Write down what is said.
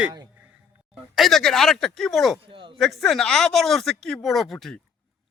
এই দেখেন আরেকটা কি বড়, দেখছেন আবার ধরছে কি বড় পুঁটি।